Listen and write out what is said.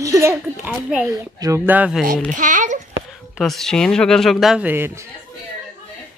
Jogo da velha. Jogo da velha. É caro? Tô assistindo e jogando Jogo da Velha.